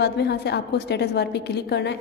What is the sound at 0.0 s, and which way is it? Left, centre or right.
A woman's voice, left.